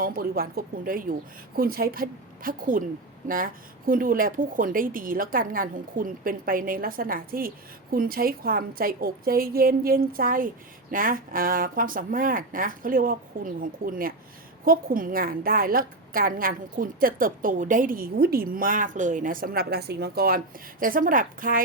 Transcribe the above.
องบริวารควบคุมได้อยู่ คุณใช้พระคุณนะคุณดูแลผู้คนได้ดี แล้วการงานของคุณเป็นไปในลักษณะที่คุณใช้ความใจอกใจเย็นเย็นใจนะ ความสามารถนะเขาเรียกว่าคุณของคุณเนี่ยควบคุมงานได้และการงานของคุณจะเติบโตได้ดีอุ๊ยดีมากเลยนะสำหรับราศีมังกร แต่สำหรับใคร